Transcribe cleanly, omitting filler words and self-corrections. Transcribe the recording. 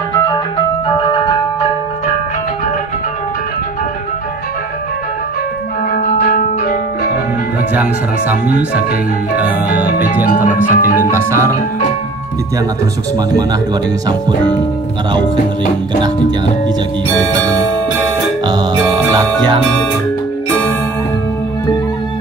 Rejang sareng sami saking PJN taler saking Denpasar, titiang atur suksmaning manah duaning sampun ngrauhin ring genah titiang riki jagi wénten latihan.